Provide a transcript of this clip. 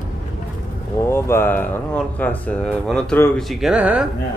Oba, mana orqasi. Mana turogich ekan, ha?